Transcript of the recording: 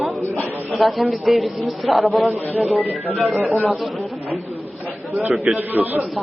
Zaten biz devrildiğimiz sıra arabaların üstüne doğru gidiyoruz. Onu hatırlıyorum. Çok geçmiş olsun.